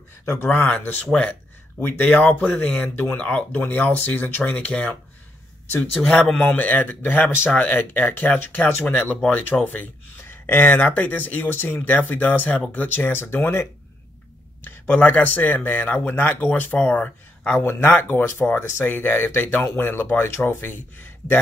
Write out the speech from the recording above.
The grind, the sweat. They all put it in during the all-season training camp to have a moment to have a shot at capturing that Lombardi Trophy. And I think this Eagles team definitely does have a good chance of doing it. But like I said, man, I would not go as far. I would not go as far to say that if they don't win the Lombardi Trophy, that